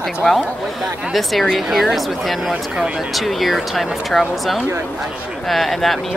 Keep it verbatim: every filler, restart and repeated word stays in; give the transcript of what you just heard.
Well. This area here is within what's called a two-year time of travel zone, uh, and that means